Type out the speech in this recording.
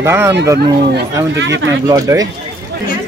दान गर्नु। I want to give my blood है।